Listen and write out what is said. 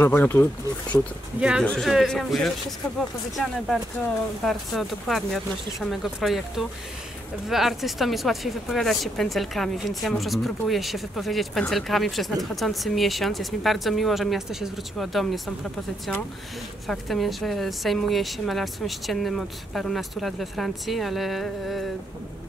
Panią tu w przód. Ja myślę, że wszystko było powiedziane bardzo, bardzo dokładnie odnośnie samego projektu. Artystom jest łatwiej wypowiadać się pędzelkami, więc ja może spróbuję się wypowiedzieć pędzelkami przez nadchodzący miesiąc. Jest mi bardzo miło, że miasto się zwróciło do mnie z tą propozycją. Faktem jest, że zajmuję się malarstwem ściennym od parunastu lat we Francji, ale